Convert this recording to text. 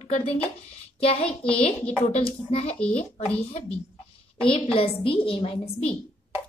कर देंगे। क्या है ए, ये टोटल कितना है ए और ये है b, a plus b a minus b।